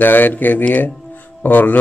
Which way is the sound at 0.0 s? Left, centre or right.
Left.